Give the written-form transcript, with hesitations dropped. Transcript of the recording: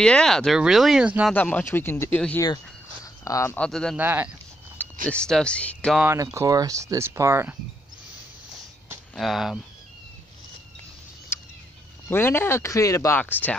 Yeah, there really is not that much we can do here. Other than that, this stuff's gone, of course, this part. We're gonna create a box tower.